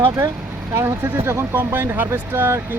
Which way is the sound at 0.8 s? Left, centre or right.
Right.